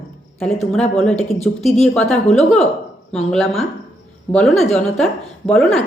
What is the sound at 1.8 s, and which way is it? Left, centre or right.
Speech, centre.